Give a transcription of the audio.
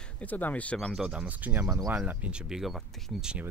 No i co tam jeszcze Wam dodam? No skrzynia manualna, pięciobiegowa, technicznie.